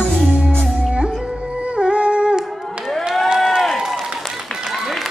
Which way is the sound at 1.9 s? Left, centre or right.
Right.